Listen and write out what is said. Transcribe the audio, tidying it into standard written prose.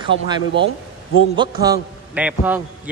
2024 vuông vức hơn, đẹp hơn.